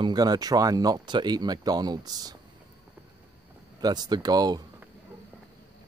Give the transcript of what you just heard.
I'm gonna try not to eat McDonald's. That's the goal.